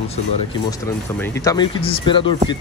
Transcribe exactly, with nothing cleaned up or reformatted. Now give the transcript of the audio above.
No celular aqui mostrando também. E tá meio que desesperador, porque